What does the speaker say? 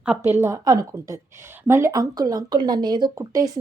ఆ పిల్ల అనుకుంటుంది. మళ్ళీ అంకుల్ అంకుల్ నన్ను ఏదో కుట్టేసింది.